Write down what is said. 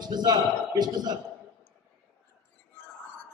Krishna sir, Krishna sir.